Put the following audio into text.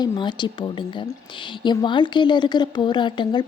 மாற்றி போடுங்க. என் வாழ்க்கையில் இருக்கிற போராட்டங்கள்.